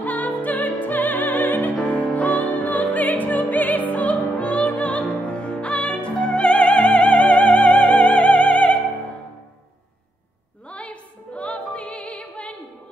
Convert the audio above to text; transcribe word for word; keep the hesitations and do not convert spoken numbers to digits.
After ten, how lovely to be so grown up and free. Life's lovely when